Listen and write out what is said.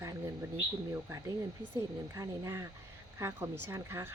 การเงินวันนี้คุณมีโอกาสได้เงินพิเศษเงินค่านายหน้า ค่าคอมมิชชั่นค่า